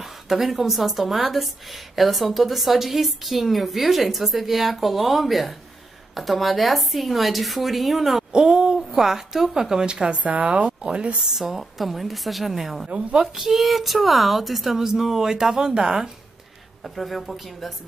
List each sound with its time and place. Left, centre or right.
0.0 s a woman's voice: centre
8.3 s a sound: right
8.7 s speech: centre
10.0 s a woman's voice: right
11.3 s a woman's voice: centre
16.8 s a woman's voice: centre